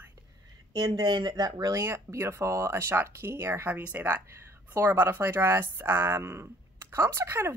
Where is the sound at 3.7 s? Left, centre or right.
Right.